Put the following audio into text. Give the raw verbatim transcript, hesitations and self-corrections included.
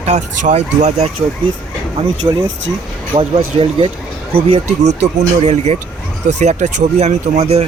আঠাশ ছয় দু হাজার চব্বিশ আমি চলে এসেছি বজবজ রেলগেট, খুবই একটি গুরুত্বপূর্ণ রেলগেট। তো সে একটা ছবি আমি তোমাদের।